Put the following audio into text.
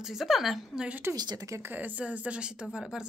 Coś zadane. No i rzeczywiście, tak jak zdarza się to bardzo